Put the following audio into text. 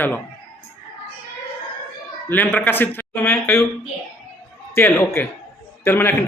ચાલો, લેમ્પ પ્રકાશિત થયું. તમે કયું? તેલ. ઓકે, તેલમાં નાખીને.